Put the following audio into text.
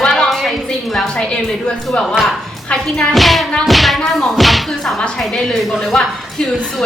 ว่าลองใช้จริงแล้วใช้เองเลยด้วยคือแบบว่าใครที่หน้าแห้งหน้าคล้ายหน้าหมองคล้ำคือสามารถใช้ได้เลยบอกเลยว่าผิวสวย